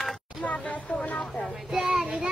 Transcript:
Come on, put one out there. Daddy.